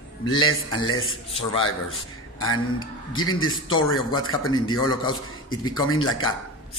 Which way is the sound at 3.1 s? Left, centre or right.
Left.